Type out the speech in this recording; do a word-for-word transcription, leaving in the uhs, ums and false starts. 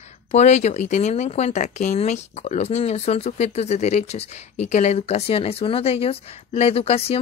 Por ello, y teniendo en cuenta que en México los niños son sujetos de derechos y que la educación es uno de ellos, la educación.